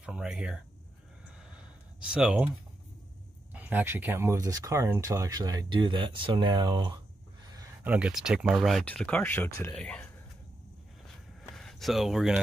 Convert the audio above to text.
From right here. So I actually can't move this car until actually I do that. So now I don't get to take my ride to the car show today. So we're gonna